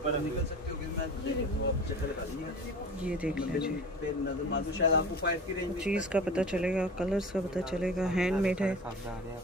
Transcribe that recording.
ये देख लीजिए, चीज़ का पता चलेगा, कलर्स का पता चलेगा, हैंडमेड है।